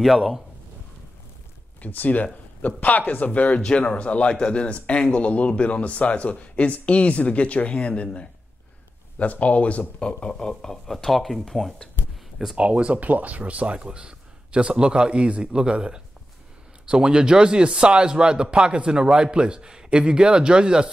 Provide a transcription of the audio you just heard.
Yellow. You can see that. The pockets are very generous. I like that. Then it's angled a little bit on the side, so it's easy to get your hand in there. That's always a talking point. It's always a plus for a cyclist. Just look how easy. Look at it. So when your jersey is sized right, the pocket's in the right place. If you get a jersey that's